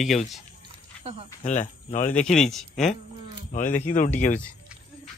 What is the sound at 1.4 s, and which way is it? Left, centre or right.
Speech, left.